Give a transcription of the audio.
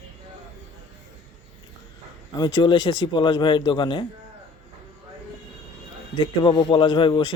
আমি চলে এসেছি পলাশ ভাইয়ের দোকানে। দেখতে পাবো পলাশ ভাই বসে।